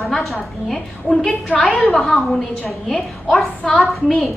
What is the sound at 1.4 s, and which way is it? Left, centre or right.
Speech, left.